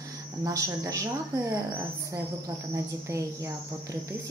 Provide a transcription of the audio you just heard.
Нашої держави. Це виплата на дітей по 3 тисячі.